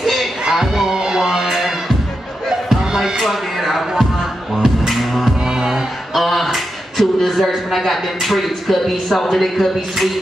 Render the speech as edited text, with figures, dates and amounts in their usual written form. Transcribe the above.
I want one. I'm like, fuck it, I want one. Two desserts when I got them treats. Could be salted, it could be sweet.